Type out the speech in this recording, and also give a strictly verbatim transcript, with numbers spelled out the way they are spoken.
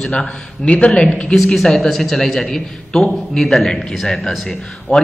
योजना नीदरलैंड की किसकी सहायता से चलाई जा रही है? तो नीदरलैंड की सहायता से। और।